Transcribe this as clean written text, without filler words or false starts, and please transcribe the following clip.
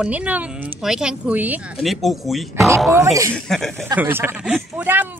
นิดนึงหอยแครงขุย อันนี้ปูขุย อันนี้ปูไม่ ไม่ใช่ ปูดำ